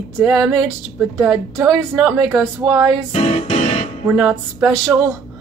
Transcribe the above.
Damaged, but that does not make us wise. We're not special.